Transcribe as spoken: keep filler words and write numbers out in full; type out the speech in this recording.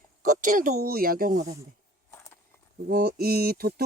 껍질도 약용을 한대. 그리고 이 도토.